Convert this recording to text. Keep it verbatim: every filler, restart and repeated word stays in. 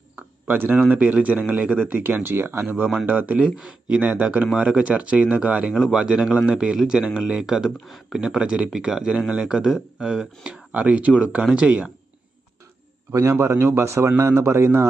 വചനങ്ങൾ എന്ന പേരിൽ ജനങ്ങളിലേക്ക് അത് എത്തിക്കുകയാണ് ചെയ്യുക. അനുഭവ മണ്ഡപത്തിൽ ഈ നേതാക്കന്മാരൊക്കെ ചർച്ച ചെയ്യുന്ന കാര്യങ്ങൾ വചനങ്ങളെന്ന പേരിൽ ജനങ്ങളിലേക്ക് അത് പിന്നെ പ്രചരിപ്പിക്കുക, ജനങ്ങളിലേക്കത് അറിയിച്ചു കൊടുക്കുകയാണ് ചെയ്യുക. അപ്പോൾ ഞാൻ പറഞ്ഞു, ബസവണ്ണ എന്ന് പറയുന്ന.